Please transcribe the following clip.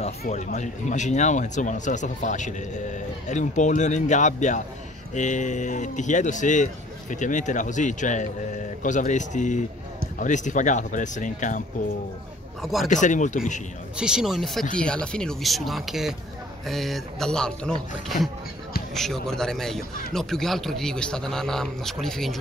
Da fuori, immaginiamo che insomma non sia stato facile, eri un po' un leone in gabbia e ti chiedo se effettivamente era così, cioè cosa avresti pagato per essere in campo, Ma guarda, anche se eri molto vicino. Sì, no, in effetti alla fine l'ho vissuto anche dall'alto, no? Perché riuscivo a guardare meglio. No, più che altro ti dico, è stata una squalifica ingiusta.